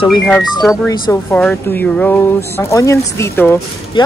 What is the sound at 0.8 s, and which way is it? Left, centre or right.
Speech, centre.